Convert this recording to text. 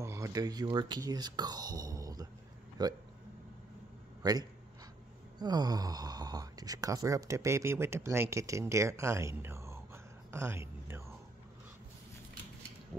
Oh, the Yorkie is cold. Wait. Ready? Oh, just cover up the baby with the blanket in there. I know. I know.